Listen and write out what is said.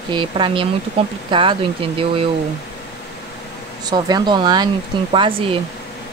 Porque pra mim é muito complicado, entendeu? Eu só vendo online, tem quase.